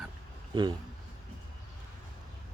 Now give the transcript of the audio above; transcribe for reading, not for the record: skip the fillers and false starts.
อืม